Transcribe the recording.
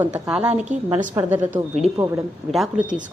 కొంతకాలానికి మనస్పర్ధలతో విడిపోవడం, విడాకులు తీసుకోవడం.